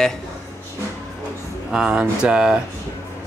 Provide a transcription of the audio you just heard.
And.